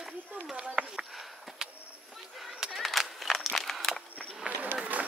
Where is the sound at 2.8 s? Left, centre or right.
Centre.